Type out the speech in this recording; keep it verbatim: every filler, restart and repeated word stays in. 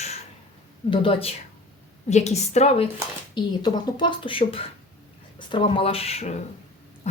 Додати в якісь страви і томатну пасту, щоб страва мала ж.